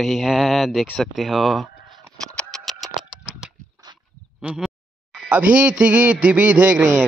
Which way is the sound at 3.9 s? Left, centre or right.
Right.